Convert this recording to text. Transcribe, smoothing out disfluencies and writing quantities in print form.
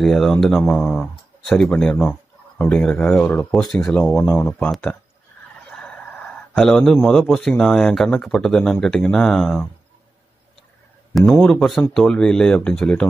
அதை வந்து நம்ம சரி பண்ணிடணும் அப்படிங்கிறதுக்காக அவரோட போஸ்டிங்ஸ் எல்லாம் ஒவ்வொன்றா ஒன்று பார்த்தேன். அதில் வந்து மொதல் போஸ்டிங் நான் என் கண்ணுக்கு பட்டது என்னன்னு கேட்டிங்கன்னா, 100% தோல்வி இல்லை அப்படின்னு சொல்லிட்டு.